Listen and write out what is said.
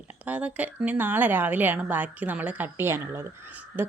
അപ്പോൾ അതൊക്കെ ഇനി നാളെ രാവിലെയാണ് ബാക്കി നമ്മൾ കട്ട് ചെയ്യാനുള്ളത്. ഇതൊക്കെ.